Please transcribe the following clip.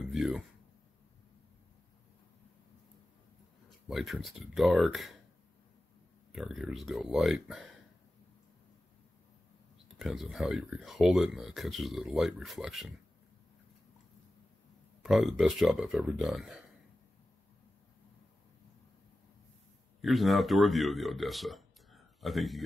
View. Light turns to dark. Dark areas go light. Depends on how you hold it and it catches the light reflection. Probably the best job I've ever done. Here's an outdoor view of the Odessa. I think you